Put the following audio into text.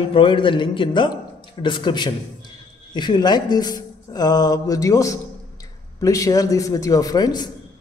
I'll provide the link in the description. If you like these videos, please share this with your friends.